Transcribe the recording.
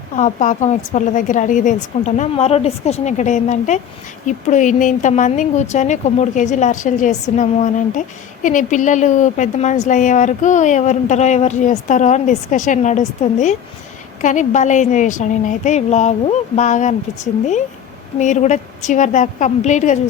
ఆ పాకం ఎక్స్పర్ట్ల దగ్గర అడిగి తెలుసుకుంటున్నాం. మరో డిస్కషన్ ఇక్కడ ఏంటంటే, ఇప్పుడు ఇంతమంది కూర్చొని ఒక 3 కేజీలు అరిసెలు చేస్తున్నాము అని అంటే, ఇక నీ పిల్లలు పెద్ద మనుషులు అయ్యే వరకు ఎవరు ఉంటారో ఎవరు చేస్తారో అని డిస్కషన్ నడుస్తుంది. కానీ భలే ఎంజాయ్ చేసిన నేనైతే. ఈ వ్లాగు బాగా అనిపించింది. మీరు కూడా చివరి దాకా కంప్లీట్గా చూసి.